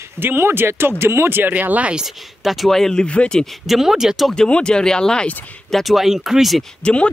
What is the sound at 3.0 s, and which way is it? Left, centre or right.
Speech, left.